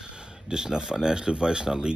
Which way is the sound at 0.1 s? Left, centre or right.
Centre.